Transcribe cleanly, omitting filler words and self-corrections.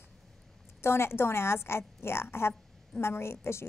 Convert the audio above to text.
Don't ask. I have memory issues.